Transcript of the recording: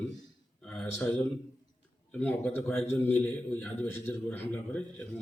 ছয়জন এবং অজ্ঞাত কয়েকজন মিলে ওই আদিবাসীদের উপর হামলা করে এবং।